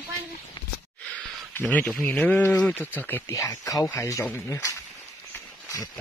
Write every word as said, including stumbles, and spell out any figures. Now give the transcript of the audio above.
Nó cho mình nữa tôi cho cái tí hạt khâu hạt rộng nữa.